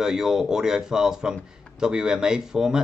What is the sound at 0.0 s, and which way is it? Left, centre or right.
Speech, centre.